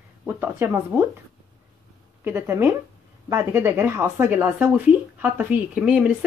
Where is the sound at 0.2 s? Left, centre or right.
Centre.